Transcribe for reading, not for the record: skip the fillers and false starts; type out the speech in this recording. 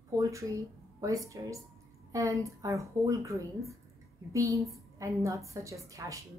poultry, oysters, and our whole grains, beans, and nuts such as cashews.